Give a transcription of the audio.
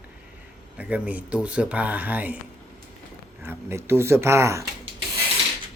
แล้วก็มีตู้เสื้อผ้าให้ นะครับในตู้เสื้อผ้า